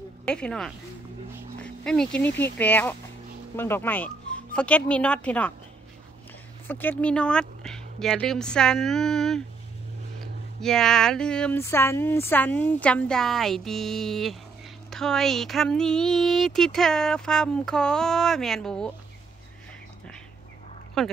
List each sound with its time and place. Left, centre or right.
0.2 s speech: centre
6.7 s speech: centre
10.6 s speech: centre
21.0 s speech: centre